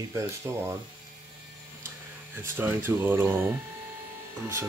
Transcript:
Heatbed is still on. It's starting to auto home. So